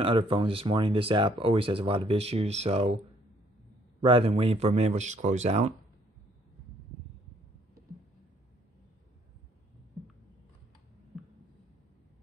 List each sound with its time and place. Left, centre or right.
0.0 s speech: right
4.0 s speech: right
11.1 s heart sounds: centre